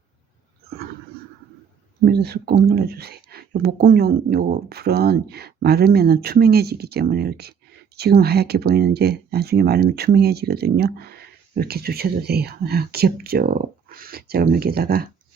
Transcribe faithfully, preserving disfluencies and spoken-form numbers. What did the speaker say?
밀어서 꼭 눌러주세요. 요 목공용 요 풀은 마르면은 투명해지기 때문에 이렇게 지금 하얗게 보이는데 나중에 마르면 투명해지거든요. 이렇게 두셔도 돼요. 아, 귀엽죠? 자, 그럼 여기다가.